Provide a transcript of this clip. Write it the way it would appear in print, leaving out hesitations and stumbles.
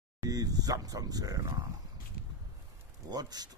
Die Samson-Szene. Rutscht.